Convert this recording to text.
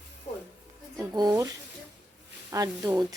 গুড় আর দুধ।